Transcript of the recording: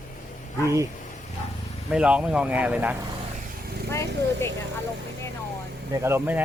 ดี ไม่ร้องไม่งอแงเลยนะ ไม่คือเด็กอะอารมณ์ไม่แน่นอน เด็กอารมณ์ไม่แน่